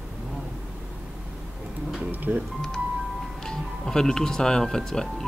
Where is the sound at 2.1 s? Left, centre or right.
Right.